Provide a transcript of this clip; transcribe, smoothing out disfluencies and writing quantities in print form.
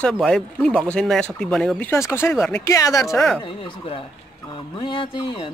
भए पनि भएको छैन, नयाँ शक्ति बनेको विश्वास कसरी गर्ने, के आधार छ? होइन, यसो कुरा नयाँ चाहिँ।